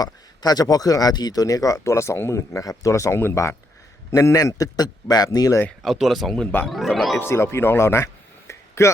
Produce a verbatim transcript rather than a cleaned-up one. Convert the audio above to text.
ถ้าเฉพาะเครื่อง อาร์ ที ตัวนี้ก็ตัวละ สองหมื่นนะครับ ตัวละ สองหมื่น บาท แน่น ๆ ตึก ๆ แบบนี้เลย เอาตัวละ สองหมื่น บาทสำหรับ FC เราพี่น้องเรานะ